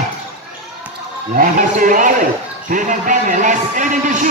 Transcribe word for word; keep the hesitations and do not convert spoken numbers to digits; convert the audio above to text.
Lakas to Allen. To Magbanua. Last eight to shoot.